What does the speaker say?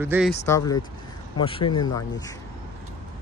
Людей ставлять машини на ніч.